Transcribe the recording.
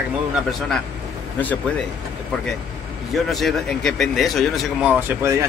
Que mueve una persona no se puede, es porque yo no sé en qué pende eso, yo no sé cómo se puede ir.